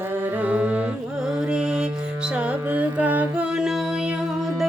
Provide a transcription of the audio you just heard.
ওরে সব গগন।